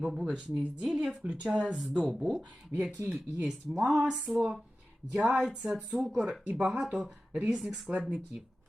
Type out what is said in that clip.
Хлібобулочні изделия включає здобу, в якій є масло, яйця, цукор і багато різних складників.